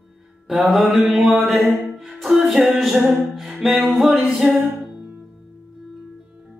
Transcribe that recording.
Pardonne-moi d'être vieux jeu, mais ouvre les yeux.